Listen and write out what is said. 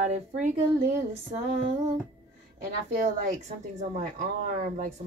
Freak a little something. And I feel like something's on my arm, like some.